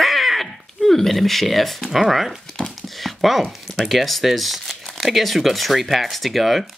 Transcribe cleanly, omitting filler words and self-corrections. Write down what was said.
Minimum Chef. All right. Well, I guess we've got 3 packs to go.